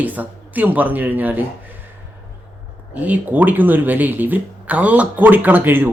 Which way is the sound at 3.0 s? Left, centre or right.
Right.